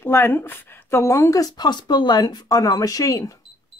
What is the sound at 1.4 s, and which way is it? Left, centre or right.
Speech, left.